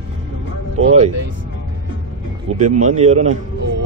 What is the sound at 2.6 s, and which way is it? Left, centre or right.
Speech, right.